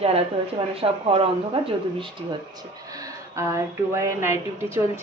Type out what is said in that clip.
জ্বালাতে হয়েছে, মানে সব ঘর অন্ধকার যেহেতু বৃষ্টি হচ্ছে। আর টুবাইয়ের নাইট ডিউটি চলছে।